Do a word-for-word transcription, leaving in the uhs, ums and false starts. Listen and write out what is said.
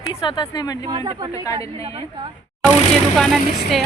ती स्वतःच नाही म्हटली म्हणून ते फोटो काढेल नाही. भाऊचे दुकानं दिसते.